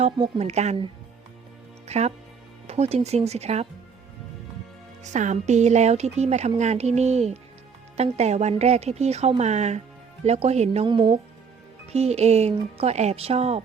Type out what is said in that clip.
อบมุกเหมือนกัน ครับ พูดจริงๆสิครับ 3 ปีแล้วที่พี่มาทำงานที่นี่ ตั้งแต่วันแรกที่พี่เข้ามา แล้วก็เห็นน้องมุก พี่เองก็แอบชอบ